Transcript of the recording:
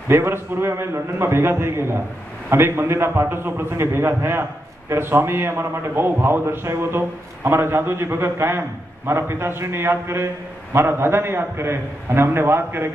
2 વર્ષ પૂર્વે અમે લંડનમાં ભેગા થઈ ગયેલા. અમે એક મંદિરના પાટોત્સવ પ્રસંગે ભેગા થયા ત્યારે સ્વામીએ અમારા માટે બહુ ભાવ દર્શાવ્યો હતો. અમારા જાદવજી ભગત કાયમ મારા પિતાશ્રીને યાદ કરે, મારા દાદાને યાદ કરે અને અમને વાત કરે.